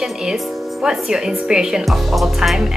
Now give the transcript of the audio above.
Is, what's your inspiration of all time?